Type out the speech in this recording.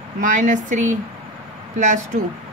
minus 3 plus 2.